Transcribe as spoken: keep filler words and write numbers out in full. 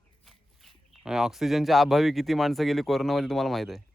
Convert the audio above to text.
आणि ऑक्सिजनच्या अभावी किती माणसं गेली कोरोनामध्ये तुम्हाला माहीत आहे.